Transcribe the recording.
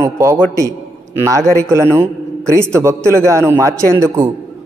పోగొట్టి నాగరికులను క్రీస్తు భక్తులుగాను మార్చేందుకు.